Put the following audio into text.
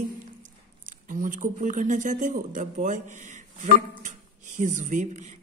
मुझको पुल करना चाहते हो? The boy cracked his whip.